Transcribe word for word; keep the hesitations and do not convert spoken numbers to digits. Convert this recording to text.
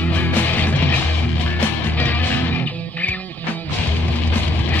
(no speech)